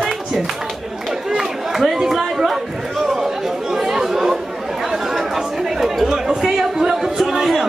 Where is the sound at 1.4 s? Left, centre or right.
Centre.